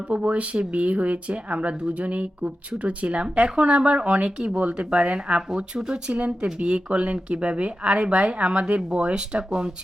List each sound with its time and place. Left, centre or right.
0.1 s speech: right
3.3 s speech: right
3.6 s speech: right